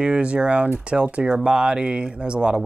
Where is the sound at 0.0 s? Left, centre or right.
Right.